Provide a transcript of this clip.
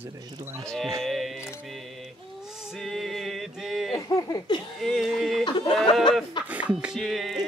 Last year. A, B, C, D, E, F, G.